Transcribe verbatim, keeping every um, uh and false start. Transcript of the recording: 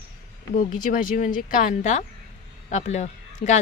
भोगीची भाजी म्हणजे कांदा, आपलं.